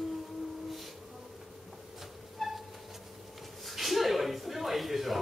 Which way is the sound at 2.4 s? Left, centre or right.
Centre.